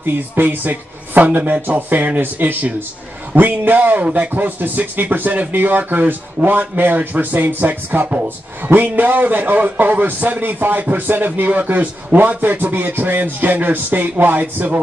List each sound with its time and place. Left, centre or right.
0.0 s a man's voice: right